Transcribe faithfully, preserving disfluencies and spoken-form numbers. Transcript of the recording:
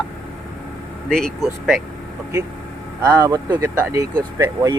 Dia ikut spek. Okey. Ah, betul ke tak dia ikut spek wire?